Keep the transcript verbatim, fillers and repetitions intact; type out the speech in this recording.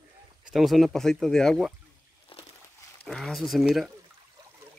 Estamos a una pasadita de agua. Ah, eso se mira.